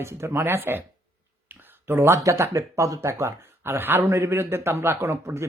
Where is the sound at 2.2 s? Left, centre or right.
Right.